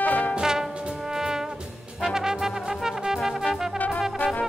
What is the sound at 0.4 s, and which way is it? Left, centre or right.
Music, centre.